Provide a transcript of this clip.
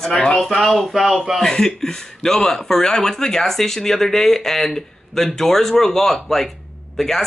And I call foul, foul, foul. No, but for real, I went to the gas station the other day and the doors were locked. Like, the gas